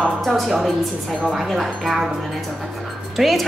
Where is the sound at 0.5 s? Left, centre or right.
Centre.